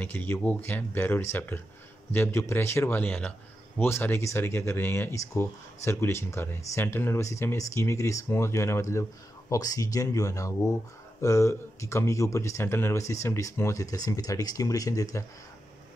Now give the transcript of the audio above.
के लिए वो क्या है, बैरो रिसेप्टर। जब जो प्रेशर वाले हैं ना वो सारे के सारे क्या कर रहे हैं, इसको सर्कुलेशन कर रहे हैं। Central nervous system में इस्कीमिक रिस्पॉन्स जो है ना, मतलब ऑक्सीजन जो है ना वो की कमी के ऊपर जो central nervous system response देता है, सिंपैथेटिक स्टिमुलेशन देता है।